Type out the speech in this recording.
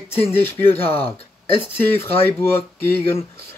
16. Spieltag. SC Freiburg gegen